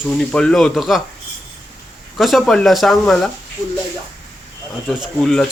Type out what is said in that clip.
Sony पडलं होतं का? कसं पडला सांग मला. अच्छा, स्कूलला.